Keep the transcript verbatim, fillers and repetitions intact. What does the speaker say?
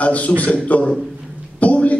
Al subsector público.